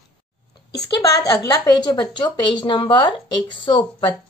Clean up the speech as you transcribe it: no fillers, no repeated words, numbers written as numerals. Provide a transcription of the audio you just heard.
इसके बाद अगला पेज है बच्चों, पेज नंबर 125।